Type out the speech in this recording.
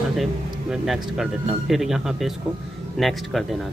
से मैं नेक्स्ट कर देता हूँ। फिर यहाँ पे इसको नेक्स्ट कर देना।